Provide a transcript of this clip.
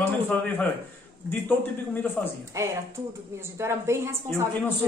Tudo. De todo tipo de comida eu fazia. Era tudo, minha gente. Eu era bem responsável. E o que não